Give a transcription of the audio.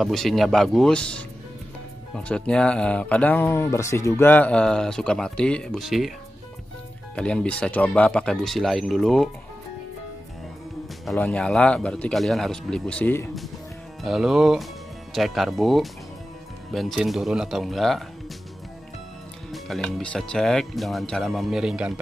Businya bagus, maksudnya kadang bersih juga suka mati busi. Kalian bisa coba pakai busi lain dulu. Kalau nyala berarti kalian harus beli busi. Lalu cek karbu, bensin turun atau enggak. Kalian bisa cek dengan cara memiringkan.